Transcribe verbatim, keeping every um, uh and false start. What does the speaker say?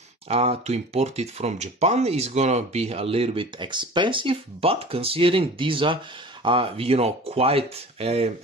Uh, to import it from Japan is gonna be a little bit expensive, but considering these are uh, you know, quite uh,